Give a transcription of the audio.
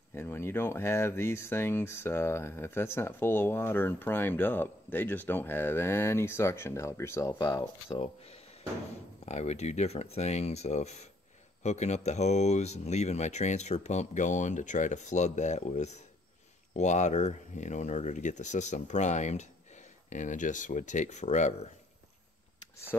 And when you don't have these things, if that's not full of water and primed up, they just don't have any suction to help yourself out. So I would do different things of hooking up the hose and leaving my transfer pump going to try to flood that with water, in order to get the system primed, and it just would take forever.